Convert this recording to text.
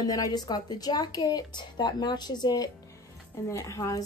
And then I just got the jacket that matches it, and then it has